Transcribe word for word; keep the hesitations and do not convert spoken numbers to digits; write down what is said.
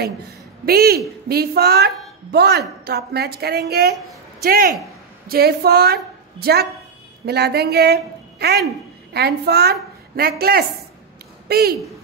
B, B for ball, तो आप match करेंगे। J, J for jug, मिला देंगे। N, N for necklace. P।